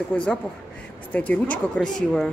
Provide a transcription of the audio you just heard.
Такой запах. Кстати, ручка красивая.